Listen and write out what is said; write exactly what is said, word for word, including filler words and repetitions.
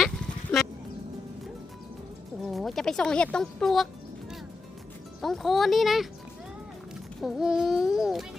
มา โอ้โหจะไปส่งเห็ดตรงปลวก ตรงโคนนี่นะ โอ้โห